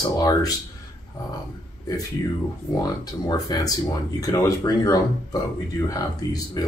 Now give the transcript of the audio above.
DSLRs. If you want a more fancy one, you can always bring your own, but we do have these available.